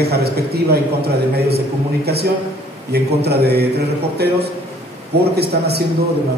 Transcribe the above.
Respectiva en contra de medios de comunicación y en contra de tres reporteros, porque están haciendo de manera